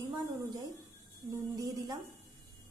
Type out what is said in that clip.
পরিমাণ অনুযায়ী নুন দিয়ে দিলাম।